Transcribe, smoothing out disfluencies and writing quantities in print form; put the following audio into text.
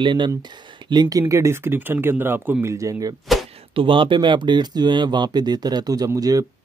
लेना, लिंक इनके डिस्क्रिप्शन के अंदर आपको मिल जाएंगे। तो वहाँ पे मैं अपडेट्स जो हैं वहाँ पे देता रहता हूँ जब मुझे।